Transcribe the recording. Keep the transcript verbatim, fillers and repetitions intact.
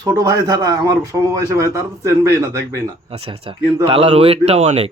ছোট ভাই যারা আমার সমবয়সী ভাই, তারা তো চেনবেই না, দেখবেই না। আচ্ছা আচ্ছা। কিন্তু তালার ওয়েটটাও অনেক।